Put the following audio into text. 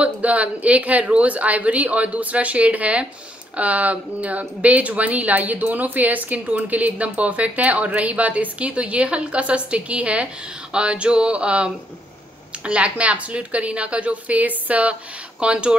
एक है रोज आइवरी और दूसरा शेड है बेज वनीला। ये दोनों fair skin tone के लिए एकदम परफेक्ट है। और रही बात इसकी, तो ये हल्का सा स्टिकी है। जो लैक्मे एब्सोल्यूट करीना का जो फेस कॉन्टोर।